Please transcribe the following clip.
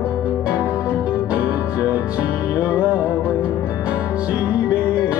欲食青蚵仔话，是欲。